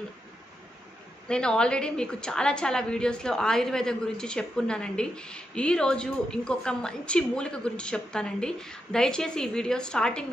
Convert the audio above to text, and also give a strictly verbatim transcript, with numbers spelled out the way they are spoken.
నేను ఆల్రెడీ మీకు చాలా చాలా వీడియోస్లో ఆయుర్వేదం గురించి చెప్పున్నానండి. ఈరోజు ఇంకొక మంచి మూలిక గురించి చెప్తానండి. దయచేసి ఈ వీడియో స్టార్టింగ్.